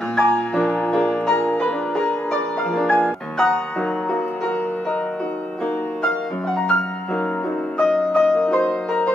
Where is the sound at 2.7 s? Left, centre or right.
Centre.